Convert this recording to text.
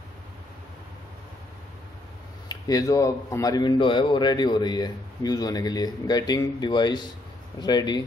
ये जो हमारी विंडो है वो रेडी हो रही है यूज़ होने के लिए, getting device ready.